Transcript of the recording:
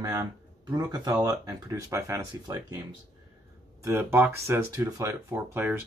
Man, Bruno Cathala, and produced by Fantasy Flight Games. The box says 2 to 4 players.